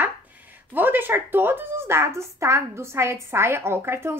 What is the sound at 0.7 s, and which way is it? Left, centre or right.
A woman's voice, right.